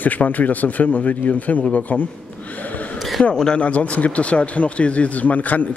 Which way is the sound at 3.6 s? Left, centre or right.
Left.